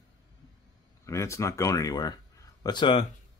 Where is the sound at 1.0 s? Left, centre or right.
Centre.